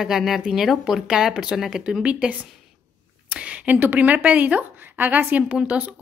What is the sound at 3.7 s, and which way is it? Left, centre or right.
Speech, right.